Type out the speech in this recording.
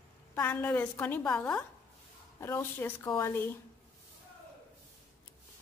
ప్యాన్లో వేసుకొని బాగా రోస్ట్ చేసుకోవాలి.